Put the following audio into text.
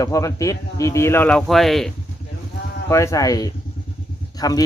ยวพอมันติดดีๆแล้วเราค่อยใส่ ทำ